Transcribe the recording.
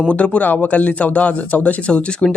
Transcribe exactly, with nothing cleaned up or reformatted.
समुद्रपूर आवक आलेली चौदा चौदाशे सदोतीस क्विंटल.